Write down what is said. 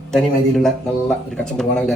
തനിമരിയിലുള്ള നല്ല ഒരു കച്ചമ്പറുവാണ്.